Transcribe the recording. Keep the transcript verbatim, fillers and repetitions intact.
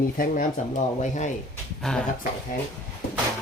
มีแท้งน้ำสำรองไว้ให้ อ่า นะครับสองแท้ง